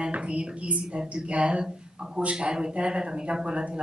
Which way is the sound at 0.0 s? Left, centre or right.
Right.